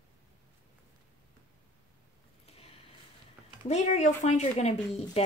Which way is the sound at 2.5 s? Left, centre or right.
Left.